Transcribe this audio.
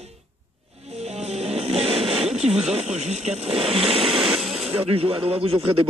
Qui vous offre jusqu'à 3 Perdu Johan, on va vous offrir des